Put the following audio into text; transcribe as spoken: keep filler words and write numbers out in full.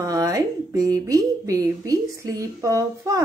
My baby, baby, sleep a while.